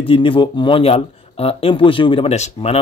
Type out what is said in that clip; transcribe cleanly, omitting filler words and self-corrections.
Ci niveau mondial, imposé bi dafa des maanaam.